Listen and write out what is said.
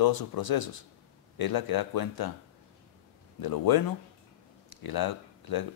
Todos sus procesos. Es la que da cuenta de lo bueno y la